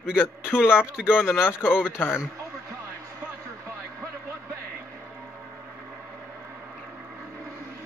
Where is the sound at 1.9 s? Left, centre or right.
Left.